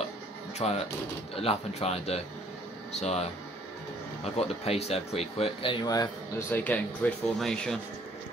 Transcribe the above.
I'm trying to lap I'm trying to do. So I got the pace there pretty quick. Anyway, as they get in grid formation.